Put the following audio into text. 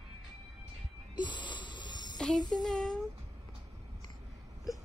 Hey, Janelle.